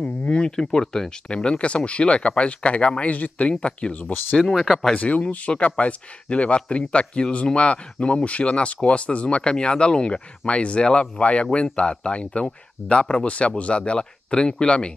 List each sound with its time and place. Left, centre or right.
0.0 s a sound: left
0.4 s speech: centre
4.6 s speech: centre
4.9 s speech: left
9.4 s speech: left